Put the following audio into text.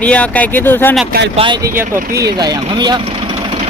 કઈ કીધું છે ને કાલ પાઈ દીજે તો પી જાય એમ, સમજ્યા?